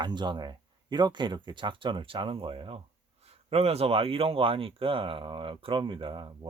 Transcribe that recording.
안전해. 이렇게 작전을 짜는 거예요. 그러면서 막 이런 거 하니까 그럽니다.